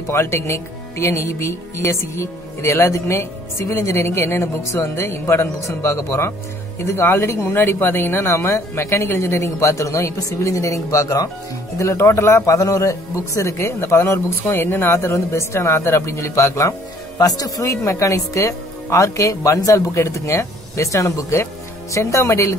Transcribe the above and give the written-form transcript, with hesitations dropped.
Polytechnic, TNEB, ESE இது எல்லாத்துக்குமே civil இன்ஜினியரிங்க்கு என்னென்ன புக்ஸ் வந்து இம்பார்ட்டன்ட் புக்ஸ்னு பார்க்க போகிறோம். இதுக்கு ஆல்ரெடி முன்னாடி பார்த்தீங்கன்னா நாம மெக்கானிக்கல் இன்ஜினியரிங் பார்த்துருந்தோம். இப்போ சிவில் இன்ஜினியரிங் பார்க்குறோம். இதில் டோட்டலாக 11 புக்ஸ் இருக்கு. இந்த 11 புக்ஸ்க்கும் என்னென்ன ஆத்தர் வந்து பெஸ்ட்டான ஆத்தர் அப்படின்னு சொல்லி பார்க்கலாம். First fluid மெக்கானிக்ஸ்க்கு RK Bansal book எடுத்துக்கங்க, பெஸ்ட்டான புக்கு. Strength of material.